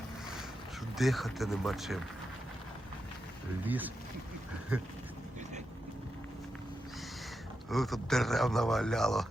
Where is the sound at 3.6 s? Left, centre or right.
Centre.